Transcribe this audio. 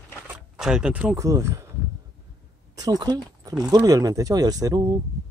자, 일단 트렁크 그럼 이걸로 열면 되죠? 열쇠로.